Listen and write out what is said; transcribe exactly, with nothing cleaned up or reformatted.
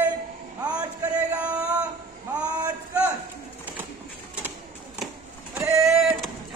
मार्च करेगा, मार्च कर। परेड।